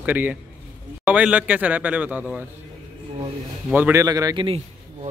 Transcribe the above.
करिए। तो भाई लग कैसा रहा है पहले बता दो आज। बहुत बढ़िया लग रहा है कि नहीं?